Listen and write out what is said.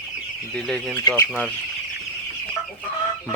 দিলে কিন্তু আপনার।